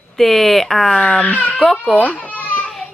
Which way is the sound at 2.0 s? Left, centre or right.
Left.